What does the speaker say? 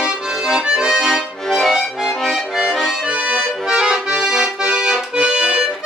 (no speech)